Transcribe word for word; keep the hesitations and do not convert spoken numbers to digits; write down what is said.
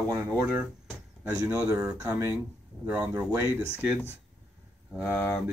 One in order. As you know, they're coming. They're on their way, the skids. Um,